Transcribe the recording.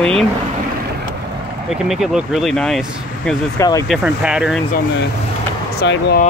Clean, it can make it look really nice because it's got like different patterns on the sidewalk.